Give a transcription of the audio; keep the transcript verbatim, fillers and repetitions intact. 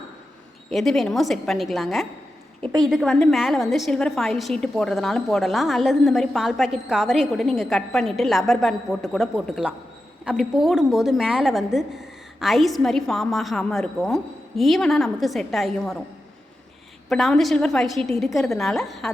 எது வேணுமோ செட் பண்ணிக்கலாங்க. இப்போ இதுக்கு வந்து மேலே வந்து silver foil sheet போடுறதுனாலும் போடலாம், அல்லது இந்த மாதிரி பால் பாக்கெட் கவரே கூட நீங்கள் கட் பண்ணிவிட்டு லப்பர் பேண்ட் போட்டு கூட போட்டுக்கலாம். அப்படி போடும்போது மேலே வந்து ஐஸ் மாதிரி ஃபார்ம் ஆகாமல் இருக்கும், ஈவனாக நமக்கு செட் ஆகியும் வரும். இப்போ நான் வந்து silver foil sheet இருக்கிறதுனால.